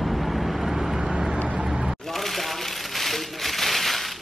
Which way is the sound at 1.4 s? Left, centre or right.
Right.